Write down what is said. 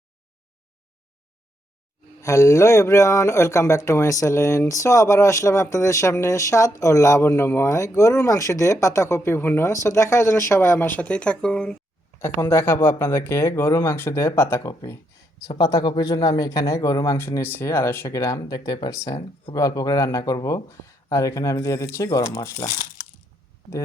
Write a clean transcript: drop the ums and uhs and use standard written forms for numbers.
Hello everyone, welcome back to my channel. So আবারও আসলাম আপনাদের সামনে স্বাদ ও লাবণ্যময় গরুর মাংস দিয়ে পাতাকপি ভুনা। সো দেখার জন্য সবাই আমার সাথেই থাকুন। এখন দেখাবো আপনাদেরকে গরুর মাংস দিয়ে পাতাকপি। সো পাতাকপির জন্য আমি এখানে গরুর মাংস নিচ্ছি 250 গ্রাম, দেখতে পাচ্ছেন। খুবই অল্প করে রান্না করব। আর এখানে আমি দিয়ে দিচ্ছি গরম মশলা। দিয়ে।